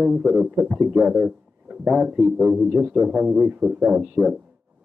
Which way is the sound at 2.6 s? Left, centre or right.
Centre.